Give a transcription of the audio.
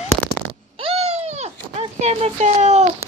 Ah! Our camera fell.